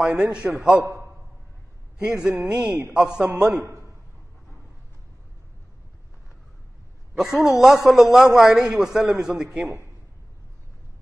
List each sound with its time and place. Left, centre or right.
0.0 s a man's voice: centre
3.5 s a man's voice: right
7.2 s a man's voice: centre